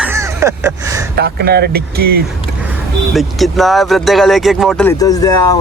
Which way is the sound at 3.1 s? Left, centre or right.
Centre.